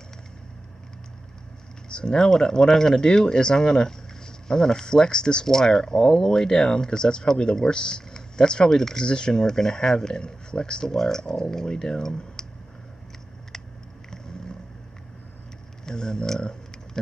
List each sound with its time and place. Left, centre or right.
1.9 s speech: left
15.8 s speech: centre